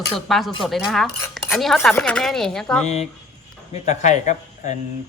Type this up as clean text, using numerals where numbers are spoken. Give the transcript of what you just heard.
สดๆปลาสดๆเลยนะคะ อันนี้เขาตับเป็นอย่างแน่นี่ยังก็ มีตะไคร้กับอัน